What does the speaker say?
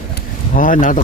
아, 나도.